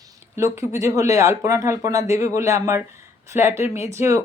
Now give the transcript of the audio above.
লক্ষ্মী পুজো হলে আলপনা ঠালপনা দেবে বলে আমার ফ্ল্যাটের মেঝে।